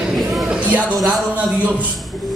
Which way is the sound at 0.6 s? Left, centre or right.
Right.